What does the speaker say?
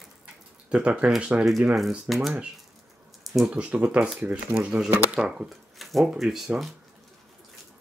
Ты так, конечно, оригинально снимаешь. Ну, то, что вытаскиваешь, можно же вот так вот. Оп, и все.